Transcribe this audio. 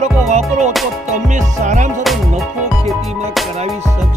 પ્રોડક્ટો વાપરો તો તમે સારામાં સારો નફો ખેતીમાં કરાવી શકશો.